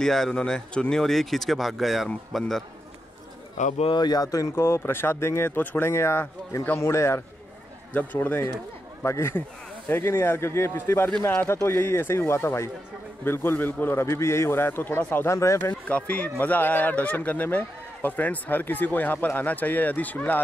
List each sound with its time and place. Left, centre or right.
0.0 s speech: centre
3.9 s speech: left
4.6 s speech: left
7.9 s speech: left
9.0 s speech: left
15.9 s speech: centre